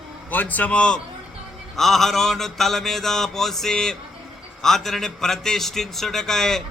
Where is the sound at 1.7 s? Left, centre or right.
Centre.